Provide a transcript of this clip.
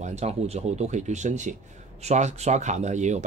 完账户之后都可以去申请，刷刷卡呢也有。